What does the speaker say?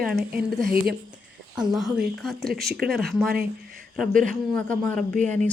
ആണ് എന്റെ ധൈര്യം. അള്ളാഹുവേ, കാത്തു രക്ഷിക്കണേ റഹ്മാനെ. റബ്ബിർഹമുമാ കമാ റബ്ബിയാനി.